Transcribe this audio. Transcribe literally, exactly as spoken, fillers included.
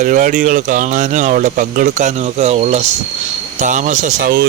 പരിപാടികൾ കാണാനും അവിടെ പങ്കെടുക്കാനുമൊക്കെ ഉള്ള താമസ സൗകര്യം.